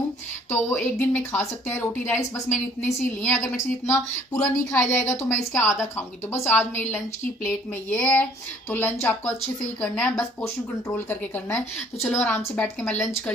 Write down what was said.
तो एक दिन में खा सकते हैं रोटी राइस। बस मैंने इतने सी लिए हैं, अगर मेरे से इतना पूरा नहीं खाया जाएगा तो मैं इसका आधा खाऊंगी। तो बस आज मेरी लंच की प्लेट में ये है। तो लंच आपको अच्छे से ही करना है, बस पोर्शन कंट्रोल करके करना है। तो चलो आराम से बैठ के मैं लंच कर।